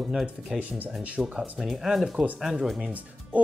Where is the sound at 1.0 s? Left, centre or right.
Right.